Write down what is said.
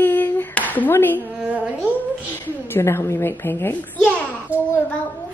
Good morning. Morning. Do you want to help me make pancakes? Yeah. What about